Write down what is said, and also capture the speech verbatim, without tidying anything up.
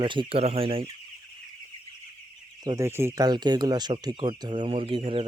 ঠিক করা হয় নাই, তো দেখি কালকে এগুলো সব ঠিক করতে হবে। মুরগি ঘরের।